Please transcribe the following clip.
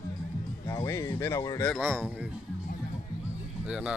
Nah, we ain't been over there that long. Yeah, nah.